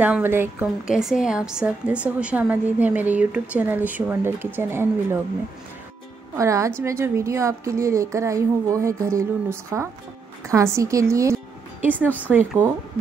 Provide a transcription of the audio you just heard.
अस्सलाम वालेकुम, कैसे हैं आप सब। दिल से खुश आमदीद है मेरे YouTube channel Ishu wonder kitchen and vlog में। और आज मैं जो वीडियो आपके लिए लेकर आई हूँ वो है घरेलू नुस्खा खांसी के लिए। इस नुस्खे को।